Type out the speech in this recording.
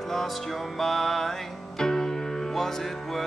Lost your mind? Was it worth?